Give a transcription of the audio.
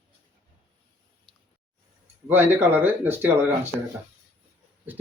അപ്പോൾ അതിന്റെ colour, next colour കാണിച്ചു തരാം കേട്ടോ.